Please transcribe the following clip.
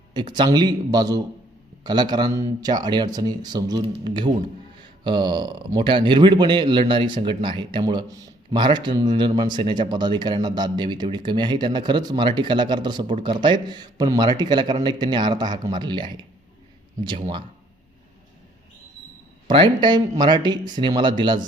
एक चांगली बाजू कलाकारांच्या अडीअडचणी समजून घेऊन मोठ्या निर्भीडपणे लढणारी संघटना आहे. त्यामुळं महाराष्ट्र नवनिर्माण सेनेच्या पदाधिकाऱ्यांना दाद द्यावी तेवढी कमी आहे. त्यांना खरंच मराठी कलाकार तर सपोर्ट करतायत, पण मराठी कलाकारांना एक त्यांनी आर्त हाक मारलेली आहे. जेव्हा प्राईम टाईम मराठी सिनेमाला दिला.